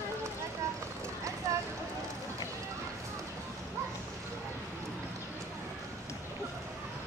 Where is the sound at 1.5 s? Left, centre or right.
Right.